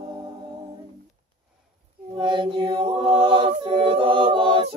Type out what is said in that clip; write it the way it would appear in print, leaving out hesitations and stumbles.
When you walk through the water.